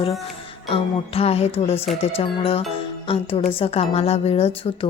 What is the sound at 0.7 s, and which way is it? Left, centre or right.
A woman's voice, left.